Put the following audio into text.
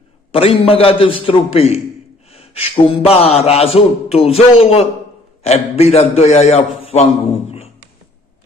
Primma ca te struppeo, scumpare 'a sotto 'o sole e vide addò hê 'a jì a fanculo.